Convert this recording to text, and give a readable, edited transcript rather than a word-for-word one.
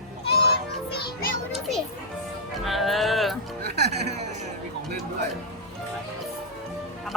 เร็วดูสิ เออ มีของเล่นด้วย